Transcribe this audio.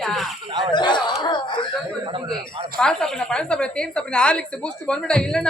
பால் சாப்பிடுங்க, பழம் சாப்பிடுங்க, தேன் சாப்பிடுங்க, ஹார்லிக்ஸ், பூஸ்ட், பொன்விட்டா இல்லைன்னா.